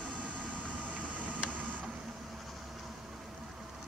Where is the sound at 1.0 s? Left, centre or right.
Right.